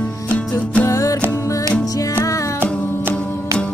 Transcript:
Untuk pergi menjauh.